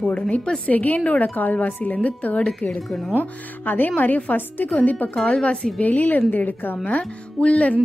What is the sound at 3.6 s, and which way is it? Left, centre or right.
A woman's voice, left.